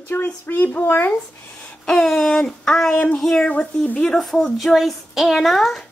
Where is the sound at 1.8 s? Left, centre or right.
Centre.